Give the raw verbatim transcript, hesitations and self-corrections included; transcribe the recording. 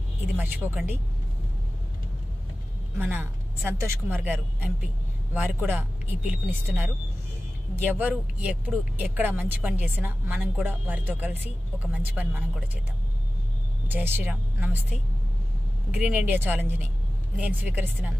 ఇది మర్చిపోకండి. మన సంతోష్ కుమార్ గారు ఎంపీ వారు కూడా ఈ పిలుపునిస్తున్నారు. ఎవరు ఎప్పుడు ఎక్కడ మంచి పని చేసినా మనం కూడా వారితో కలిసి ఒక మంచి పని మనం కూడా చేద్దాం. జై శ్రీరామ్. నమస్తే. గ్రీన్ ఇండియా ఛాలెంజ్ని నేను స్వీకరిస్తున్నాను.